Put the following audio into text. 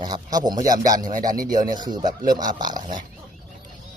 นะครับ ถ้าผมพยายามดันเห็นไหมดันนิดเดียวเนี่ยคือแบบเริ่มอ้าปากแล้วเห็นไหม